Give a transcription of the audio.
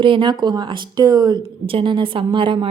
ಏನೋ ಅಷ್ಟು ಜನನ ಸಂಹಾರ.